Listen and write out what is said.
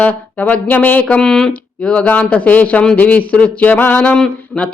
తవజ్ఞమేకం యుగాంతశేషం దివి సృచ్యమానం.